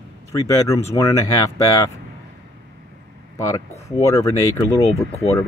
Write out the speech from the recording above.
3 bedrooms, 1.5 bath, about a quarter of an acre, a little over a quarter of